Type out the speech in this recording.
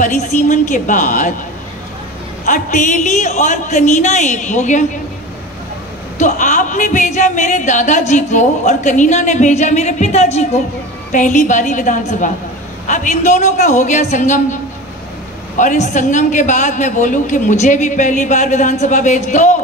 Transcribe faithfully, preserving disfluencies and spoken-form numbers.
परिसीमन के बाद अटेली और कनीना एक हो गया। तो आपने भेजा मेरे दादाजी को और कनीना ने भेजा मेरे पिताजी को पहली बारी विधानसभा। अब इन दोनों का हो गया संगम, और इस संगम के बाद मैं बोलूं कि मुझे भी पहली बार विधानसभा भेज दो।